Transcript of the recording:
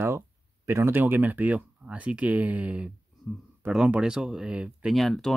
Pero no tengo quien me las pidió. Así que perdón por eso. Tenía todo.